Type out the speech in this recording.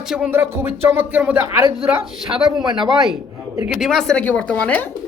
আচ্ছা বন্ধুরা, খুবই চমৎকার মধ্যে আরেক জোড়া সাদা বোমাই না ভাই, এর কি ডিম আছে নাকি বর্তমানে?